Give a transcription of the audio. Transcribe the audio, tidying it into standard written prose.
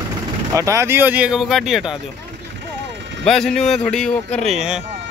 हटा दियो जी, एक गाड़ी हटा दो बस, न्यू थोड़ी वो कर रहे हैं।